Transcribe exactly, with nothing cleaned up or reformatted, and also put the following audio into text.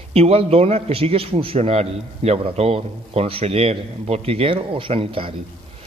Igual dona que sigues funcionari, llaurador, conseller, botiguer o sanitari.